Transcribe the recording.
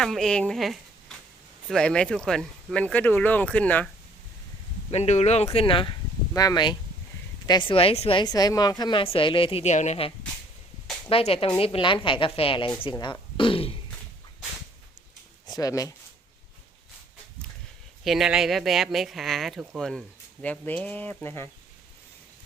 ำเองนะฮะ สวยไหมทุกคน มันก็ดูโล่งขึ้นเนาะ มันดูโล่งขึ้นเนาะ ว่าไหม แต่สวยสวยสวยมองเข้ามาสวยเลยทีเดียวนะคะ ไม่แต่ตรงนี้เป็นร้านขายกาแฟอะไรจริงๆแล้ว สวยไหม เห็นอะไรแวบๆไหมคะทุกคน แวบๆนะคะ